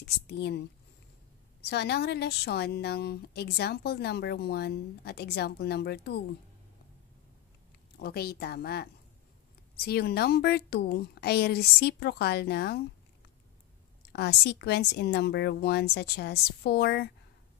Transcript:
16. So, ano ang relasyon ng example number 1 at example number 2? Okay, tama. So, yung number 2 ay reciprocal ng sequence in number 1 such as 4.